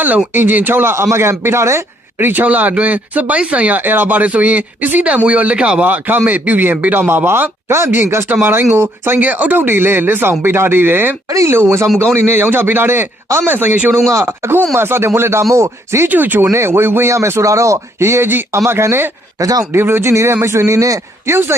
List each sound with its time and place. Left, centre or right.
0.3 s speech: right
2.1 s speech: right
5.8 s speech: right
11.3 s speech: right
11.5 s speech: right
16.0 s speech: right
16.5 s speech: right
18.6 s speech: right
19.4 s speech: right
19.7 s speech: right
21.2 s speech: right